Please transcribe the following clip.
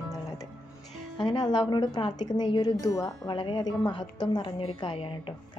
എന്നുള്ളത്. അങ്ങനെ അള്ളാഹുവിനോട് പ്രാർത്ഥിക്കുന്ന ഈ ഒരു ദുആ വളരെയധികം മഹത്വം നിറഞ്ഞൊരു കാര്യമാണ് കേട്ടോ.